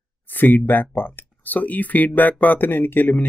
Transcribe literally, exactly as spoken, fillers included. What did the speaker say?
Feedback path. So ഈ feedback പാത്തിനെ എനിക്ക് eliminate.